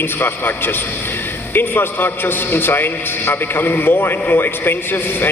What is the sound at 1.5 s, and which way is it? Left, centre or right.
A man's voice, left.